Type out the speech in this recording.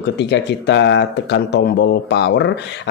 Ketika kita tekan tombol power,